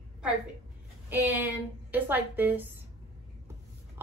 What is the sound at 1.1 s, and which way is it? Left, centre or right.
A woman's voice, centre.